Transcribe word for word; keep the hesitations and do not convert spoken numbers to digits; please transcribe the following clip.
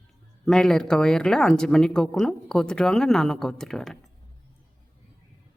மேலே இருக்க ஒயரில் அஞ்சு மணி கோக்கணும். கோத்துட்டு வாங்க, நானும் கோத்துட்டு வரேன்.